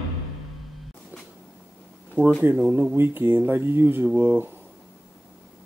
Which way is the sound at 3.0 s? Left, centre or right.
Right.